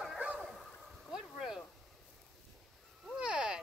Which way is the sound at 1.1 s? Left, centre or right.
Centre.